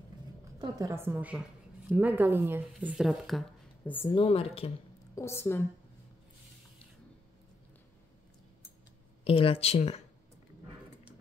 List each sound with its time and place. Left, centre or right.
0.6 s a woman's voice: centre
4.1 s speech: left
5.2 s a woman's voice: centre
9.2 s speech: left